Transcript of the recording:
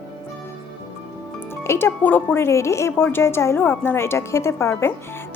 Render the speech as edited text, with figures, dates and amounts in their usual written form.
এইটা পুরোপুরি রেডি। এই পর্যায়ে চাইলেও আপনারা এটা খেতে পারবেন।